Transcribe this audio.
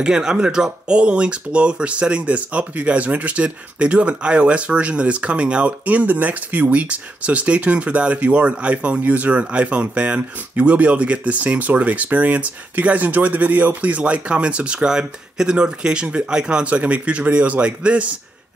Again, I'm going to drop all the links below for setting this up if you guys are interested. They do have an iOS version that is coming out in the next few weeks, so stay tuned for that. If you are an iPhone user, an iPhone fan, you will be able to get this same sort of experience. If you guys enjoyed the video, please like, comment, subscribe, hit the notification icon so I can make future videos like this.